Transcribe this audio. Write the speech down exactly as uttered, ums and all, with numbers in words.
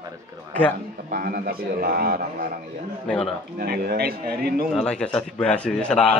Gak. Panganan tapi ya larang-larang ya. Ning ngono. Nah, ya. Es Harinu. Alah, gak usah dibahas wis ora.